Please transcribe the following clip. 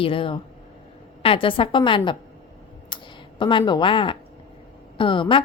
เลยเหรอ อาจจะสักประมาณแบบว่า มาก